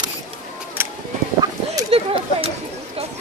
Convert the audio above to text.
Look at her face, she's disgusted.